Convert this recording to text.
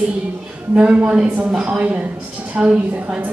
No one is on the island to tell you the kinds of